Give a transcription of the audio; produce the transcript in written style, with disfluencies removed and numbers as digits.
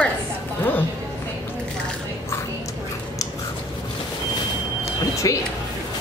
What a treat.